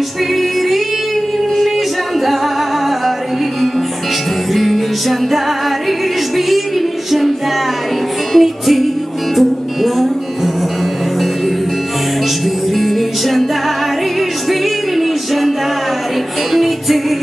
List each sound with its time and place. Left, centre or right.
4.6 s music: centre
7.1 s music: centre
12.7 s music: centre
14.5 s music: centre
16.5 s music: centre